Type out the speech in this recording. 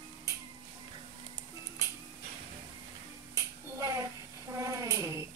Let's play.